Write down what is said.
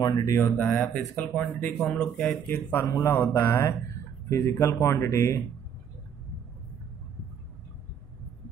Quantity होता है। Physical quantity को हम लोग क्या है, एक फार्मूला होता है फिजिकल क्वांटिटी।